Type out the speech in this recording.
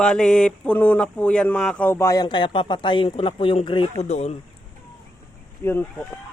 Bali, puno na po yan mga kaubayan, kaya papatayin ko na po yung gripo doon. Yun po.